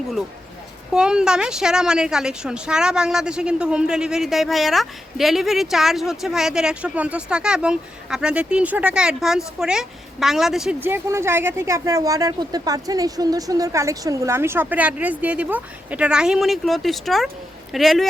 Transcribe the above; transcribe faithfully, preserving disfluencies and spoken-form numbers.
গুলো কম দামে সেরা মানের কালেকশন। সারা বাংলাদেশে কিন্তু হোম ডেলিভারি দেয় ভাইয়ারা। ডেলিভারি চার্জ হচ্ছে ভাইয়াদের একশো পঞ্চাশ টাকা এবং আপনাদের তিনশো টাকা অ্যাডভান্স করে বাংলাদেশের যে কোনো জায়গা থেকে আপনারা অর্ডার করতে পারছেন এই সুন্দর সুন্দর কালেকশনগুলো। আমি শপের অ্যাড্রেস দিয়ে দিব। এটা রাহিমণি cloth store, railway.